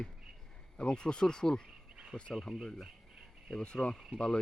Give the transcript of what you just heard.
এবং প্রচুর ফুল ফুটছে আলহামদুলিল্লাহ। এবছর ভালো।